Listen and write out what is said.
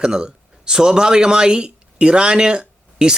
സ്വാഭാവികമായി ഇറാന്.